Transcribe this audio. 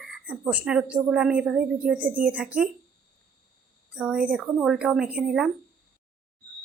প্রশ্নের উত্তরগুলো আমি এভাবেই ভিডিওতে দিয়ে থাকি। তো এই দেখুন, ওলটাও মেখে নিলাম।